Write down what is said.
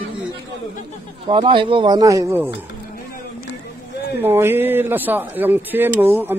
Vana hi vo, vana hi vo. Mo hi lasa jong them u.